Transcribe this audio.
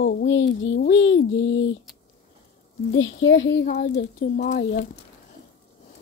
Ouija, Ouija. Here he are to Mario.